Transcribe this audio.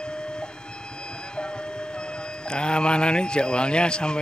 Keamanan ini jadwalnya sampai.